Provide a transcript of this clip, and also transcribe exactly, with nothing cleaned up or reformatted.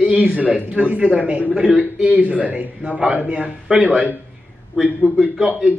Easily. It was easily gonna make. We could do it easily. Easily, no problem, Right. yeah. But anyway, we, we, we got into.